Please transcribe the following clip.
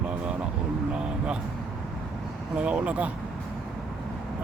올라가라, 올라가, 올라가, 올라가.